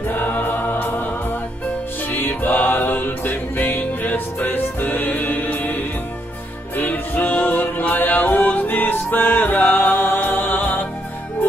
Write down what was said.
Și valul te împinge spre stânc, în jur mai auzi disperat.